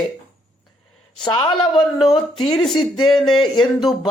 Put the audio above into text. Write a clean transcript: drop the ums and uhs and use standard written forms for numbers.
ಸಾಲವನ್ನು ತೀರಿಸಿದ್ದೇನೆ ಎಂದು.